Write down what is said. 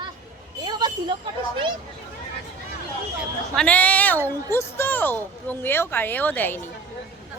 এ বাবা তিলক কাটিসনি? মানে অঙ্কুশ তো এও দেয়নি।